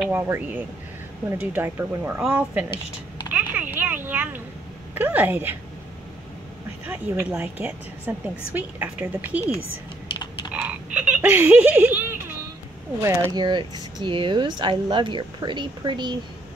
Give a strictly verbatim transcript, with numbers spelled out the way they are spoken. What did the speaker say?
While we're eating. I'm gonna do diaper when we're all finished. This is really yummy. Good. I thought you would like it. Something sweet after the peas. Excuse me. Well, you're excused. I love your pretty, pretty